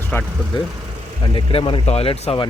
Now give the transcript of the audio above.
Start అవుతుంది. And ఇక్కడే మనకి టాయిలెట్స్ అవన్నీ.